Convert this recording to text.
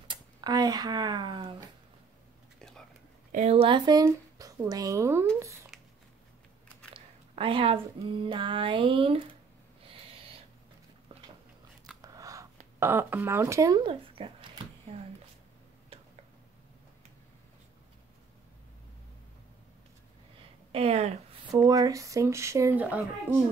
I have 11 plains. I have 9 mountains. I forgot. And 4 Sanctions of Ooze.